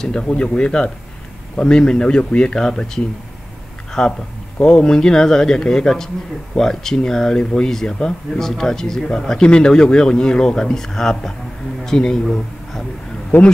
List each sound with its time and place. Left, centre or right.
0.0 s speech: centre
13.3 s speech: left